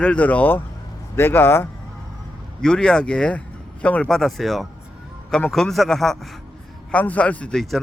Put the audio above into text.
예를 들어 내가 유리하게 형을 받았어요. 그러면 검사가 항소할 수도 있잖아요.